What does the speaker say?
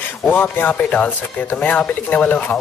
वो आप यहाँ पे डाल सकते हैं। तो मैं यहाँ पे लिखने वाला हूँ।